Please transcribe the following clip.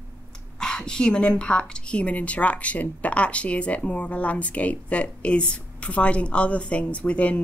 human impact, human interaction, but actually is it more of a landscape that is providing other things within